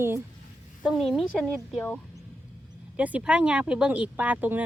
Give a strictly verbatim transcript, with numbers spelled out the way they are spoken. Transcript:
ตรงนี้มีชนิดเดียว เดี๋ยวสิพาย่างไปเบิ่งอีกป่าตรงนั้น